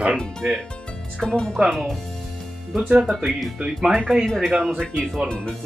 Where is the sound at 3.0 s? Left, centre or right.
Centre.